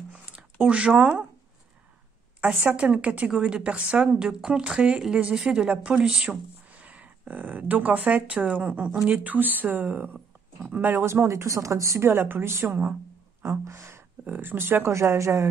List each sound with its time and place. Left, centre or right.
0.1 s a sound: centre
2.7 s a woman's voice: right
6.0 s speech: centre
6.7 s speech: right
11.1 s speech: right
12.0 s speech: right
13.4 s gasp: right
14.2 s speech: right
14.9 s speech: right